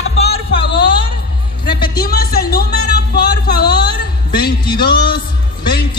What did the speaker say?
Por favor, repetimos el número, por favor. 22 20.